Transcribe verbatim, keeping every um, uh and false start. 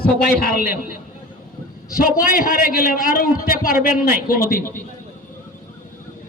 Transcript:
সবাই হারলেন, সবাই হারে গেলেন, আর উঠতে পারবেন নাই কোনোদিন।